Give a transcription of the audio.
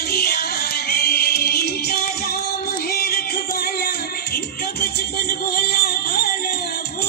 इनका राम है रखवाला, इनका बचपन भोला भाला।